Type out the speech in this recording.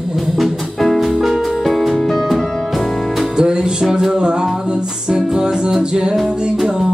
Deixa de lado essa coisa de ninguém.